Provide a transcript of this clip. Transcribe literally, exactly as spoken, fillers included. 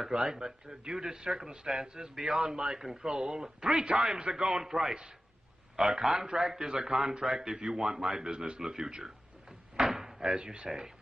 Right, but uh, due to circumstances beyond my control... Three times the going price. A contract is a contract if you want my business in the future. As you say.